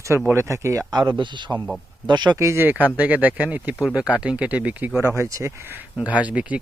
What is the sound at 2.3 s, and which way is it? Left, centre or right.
Speech, right.